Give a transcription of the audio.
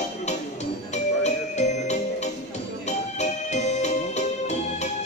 (no speech)